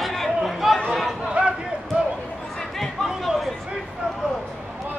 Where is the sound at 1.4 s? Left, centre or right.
Right.